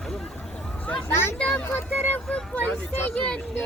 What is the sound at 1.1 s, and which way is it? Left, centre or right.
Speech, left.